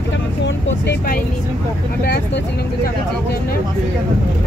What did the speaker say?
আমি ফোন করতেই পারিনি, ব্যস্ত ছিলাম গোছাগুছির জন্য।